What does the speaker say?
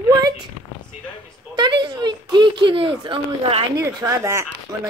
What? That is ridiculous. Oh my god, I need to try that when I